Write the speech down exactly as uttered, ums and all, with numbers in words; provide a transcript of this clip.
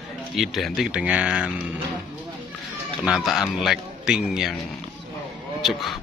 Identik dengan penataan lighting yang cukup.